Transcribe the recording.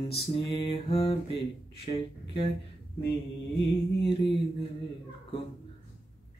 സ്നേഹഭിക്ഷയ്ക്കായി നീറി നിൽക്കും.